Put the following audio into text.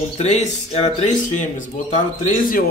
Era três fêmeas, botaram 13